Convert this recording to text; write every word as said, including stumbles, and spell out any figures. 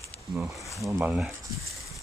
No, normalne.